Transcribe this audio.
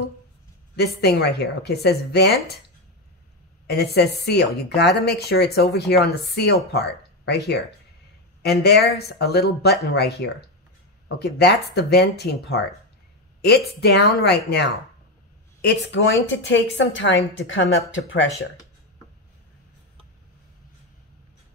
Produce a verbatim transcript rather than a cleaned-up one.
This thing right here. Okay, it says vent and it says seal. You gotta make sure it's over here on the seal part right here. And there's a little button right here. Okay, that's the venting part. It's down right now. It's going to take some time to come up to pressure.